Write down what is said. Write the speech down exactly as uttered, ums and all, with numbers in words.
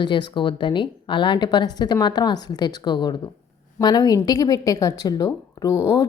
చేసుకోవద్దని. అలాంటి పరిస్థితి మాత్రం అసలు తెచ్చుకోకూడదు. మనం ఇంటికి పెట్టే ఖర్చుల్లో రోజు.